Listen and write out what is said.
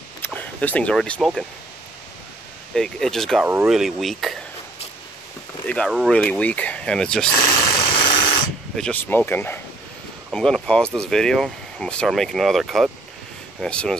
This thing's already smoking. It just got really weak. It got really weak, and it's just smoking. I'm gonna pause this video. I'm gonna start making another cut, and as soon as